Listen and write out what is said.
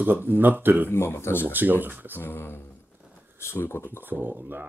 とかなってるのも違うじゃないですか。うん。そういうことか。そうな。